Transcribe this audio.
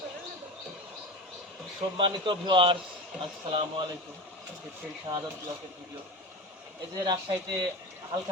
সম্মানিত ভিউয়ার্স, আসসালামু আলাইকুম। দেখছেন শাহাদাত ব্লগের ভিডিও। এই যে রাজশাহীতে হালকা।